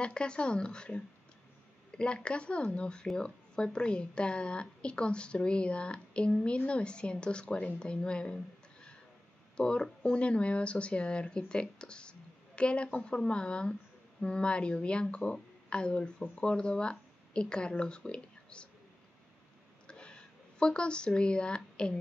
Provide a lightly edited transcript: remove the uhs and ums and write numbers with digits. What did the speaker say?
La Casa D'Onofrio. La Casa D'Onofrio fue proyectada y construida en 1949 por una nueva sociedad de arquitectos que la conformaban Mario Bianco, Adolfo Córdoba y Carlos Williams. Fue construida en